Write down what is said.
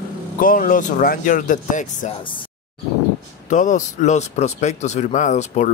con los Rangers de Texas. Todos los prospectos firmados por